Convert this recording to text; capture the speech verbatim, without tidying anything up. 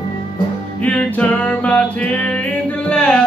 You turn my tear into laughter.